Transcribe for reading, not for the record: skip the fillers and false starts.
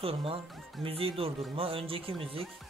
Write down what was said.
Durma, müziği durdurma, önceki müzik.